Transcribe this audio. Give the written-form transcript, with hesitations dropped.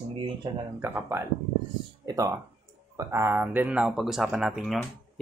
Hindi rin siya ganun kakapal. Ito. Then now, pag-usapan natin yung